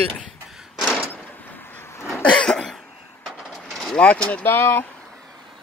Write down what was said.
Locking it down.